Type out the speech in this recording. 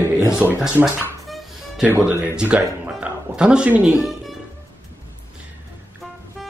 演奏いたしました。ということで、次回もまたお楽しみに。